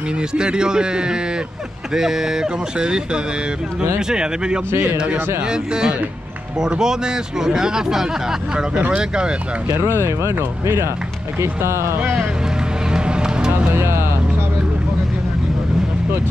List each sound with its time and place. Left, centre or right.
0.3 s speech: right
9.8 s speech: right
12.9 s music: right
13.7 s vehicle: right